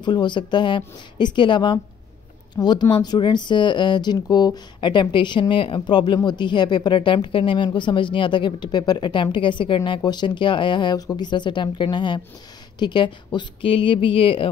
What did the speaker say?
हो सकता है। इसके अलावा वो तमाम स्टूडेंट्स जिनको अटेम्पटेशन में प्रॉब्लम होती है, पेपर अटैम्प्ट करने में उनको समझ नहीं आता कि पेपर अटैम्प्ट कैसे करना है, क्वेश्चन क्या आया है, उसको किस तरह से अटैम्प्ट करना है, ठीक है, उसके लिए भी ये।